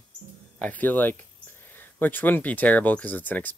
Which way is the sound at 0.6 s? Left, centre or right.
Centre.